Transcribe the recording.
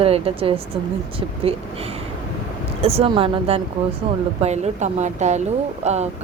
అయితే చేస్తుందని చెప్పి. సో మనం దానికోసం ఉల్లిపాయలు, టమాటాలు.